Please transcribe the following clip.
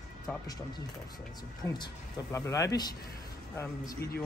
Tatbestand Hieflaufverletzung. Punkt. Da bleibe ich. Das Video.